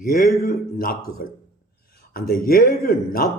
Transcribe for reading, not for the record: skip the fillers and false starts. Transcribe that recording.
7 நாக்குகள். அந்த 7 நாக்கு.